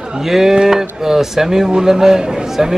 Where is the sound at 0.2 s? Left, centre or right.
Centre.